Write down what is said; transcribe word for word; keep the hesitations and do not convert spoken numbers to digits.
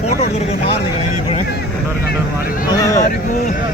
Photo എടുത്തെടുക്കാൻ മാറി നിൽക്കണം ഇനിയിപ്പോഴേ. കണ്ടവർ കണ്ടവർ മാറി.